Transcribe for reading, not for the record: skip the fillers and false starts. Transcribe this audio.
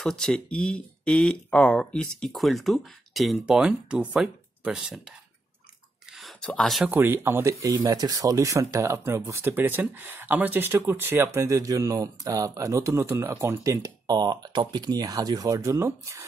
হচ্ছে EAR is equal to 10.25%। So আশা করি আমাদের এই ম্যাথের সলিউশনটা আপনারা বুঝতে পেরেছেন। আমরা চেষ্টা করছি আপনাদের জন্য নতুন নতুন কন্টেন্ট, টপিক নিয়ে হাজির হওয়ার জন্য।